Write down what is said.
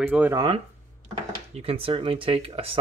Wiggle it on. You can certainly take a